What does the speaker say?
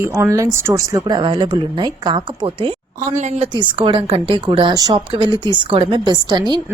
Online స్టోర్స్లో కూడా available ఉన్నాయి. కాకపోతే ఆన్లైన్లో తీసుకోవడం కంటే కూడా షాప్కి వెళ్ళి తీసుకోవడమే బెస్ట్ అని.